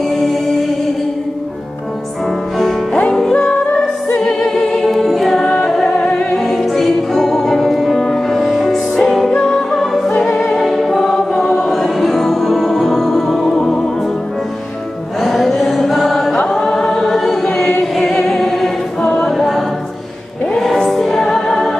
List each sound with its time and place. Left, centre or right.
3.1 s music: centre
6.4 s music: centre
9.3 s music: left
9.7 s music: centre
10.6 s choir: centre
11.7 s music: centre
15.1 s music: centre
16.4 s choir: centre
17.5 s singing: centre
17.9 s choir: centre
20.8 s music: centre